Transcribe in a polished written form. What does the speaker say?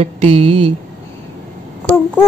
T.